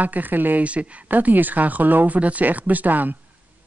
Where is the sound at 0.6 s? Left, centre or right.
Right.